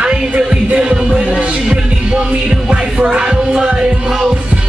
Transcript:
I ain't really dealing with her. She really want me to wife her. I don't love them hoes.